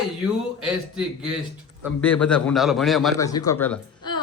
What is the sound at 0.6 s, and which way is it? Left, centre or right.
A man's voice, centre.